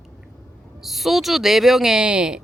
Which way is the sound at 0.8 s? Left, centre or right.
Centre.